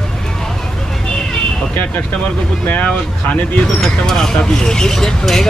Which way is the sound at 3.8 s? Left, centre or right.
Centre.